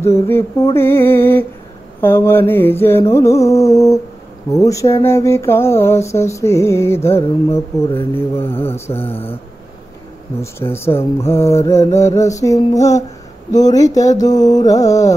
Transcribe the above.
దురిపుడి అవని జనులు భూషణ వికాస శ్రీ ధర్మపుర నివాస దుష్ట సంహార నరసింహ దురిత దూరా.